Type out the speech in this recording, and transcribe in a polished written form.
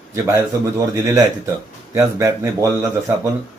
जे बाहेरचा उमेदवार दिलेला आहे तिथं त्याच बॅटने बॉलला जसं आपण.